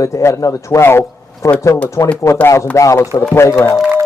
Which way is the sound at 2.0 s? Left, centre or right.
Left.